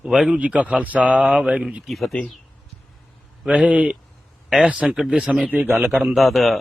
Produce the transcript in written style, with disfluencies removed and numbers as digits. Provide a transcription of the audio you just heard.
واہگرو جی کا خالصہ، واہگرو جی کی فتح۔ ویسے ایس سنکٹ دے سمیں تے گل کرن دا تاں